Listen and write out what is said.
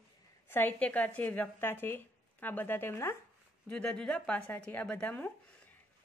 સાહિત્યકાર છે, વક્તા છે. આ બધા તેમના જુદા જુદા પાસા છે. આ બધામાં.